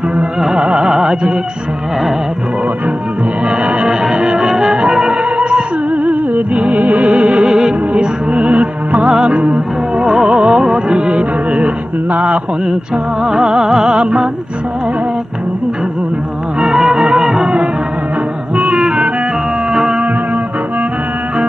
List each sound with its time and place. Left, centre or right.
0.6 s music: right
3.4 s music: right
10.0 s music: centre
11.5 s a sound: right
12.6 s music: centre
16.6 s music: centre
18.6 s music: right
19.7 s music: centre